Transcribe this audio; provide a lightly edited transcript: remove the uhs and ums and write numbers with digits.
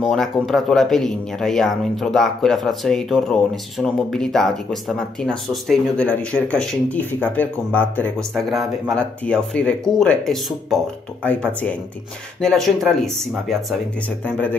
Ha comprato la Peligna, Raiano, Introdacqua e la frazione di Torrone si sono mobilitati questa mattina a sostegno della ricerca scientifica per combattere questa grave malattia, offrire cure e supporto ai pazienti. Nella centralissima piazza 20 settembre del